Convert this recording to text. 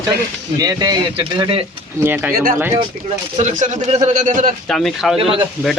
मी ते चटणीसाठी. मी काय मला सरक सरक तिकडे सरक, सरक. तर आम्ही खावा भेट.